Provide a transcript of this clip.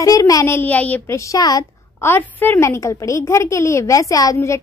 फिर मैंने लिया ये प्रसाद और फिर मैं निकल पड़ी घर के लिए। वैसे आज मुझे